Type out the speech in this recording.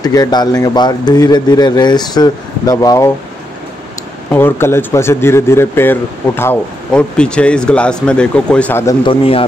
Gear डालने के बाद धीरे धीरे रेस दबाओ और क्लच पर से धीरे धीरे पैर उठाओ और पीछे इस ग्लास में देखो कोई साधन तो नहीं आ।